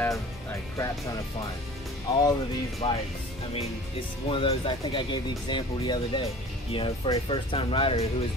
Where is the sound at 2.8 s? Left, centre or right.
Centre.